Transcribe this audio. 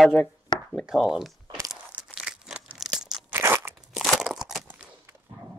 McCollum.